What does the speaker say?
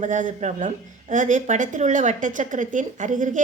9வது ப்ராப்ளம். அதாவது படத்தில் உள்ள வட்டச்சக்கரத்தின் அருகருகே.